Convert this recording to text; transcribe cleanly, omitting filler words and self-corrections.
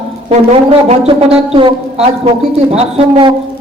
ও নোংরা বর্জ্য পদার্থ আজ প্রকৃতির ভারসাম্য।